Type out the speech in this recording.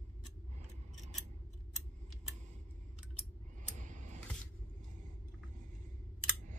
(no speech)